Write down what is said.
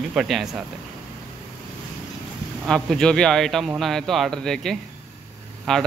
भी पट्टियाँ ऐसा आते हैं। आपको जो भी आइटम होना है तो ऑर्डर दे के ऑर्डर।